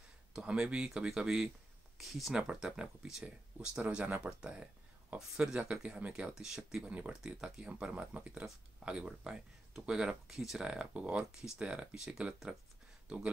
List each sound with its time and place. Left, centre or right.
0.4 s speech: centre
2.0 s speech: centre; by 6.3 s right
6.3 s speech: centre